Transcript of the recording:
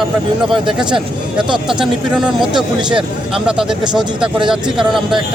আপনারা বিভিন্নভাবে দেখেছেন, এত অত্যাচার নিপীড়নের মধ্যেও পুলিশের আমরা তাদেরকে সহযোগিতা করে যাচ্ছি, কারণ আমরা একটা।